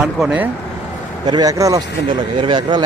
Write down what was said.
అనుకోని 20 ఎకరాలు వస్తుందండి. ఇలాగ 20 ఎకరాలు.